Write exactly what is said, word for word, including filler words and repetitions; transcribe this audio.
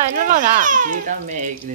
Nó lo là.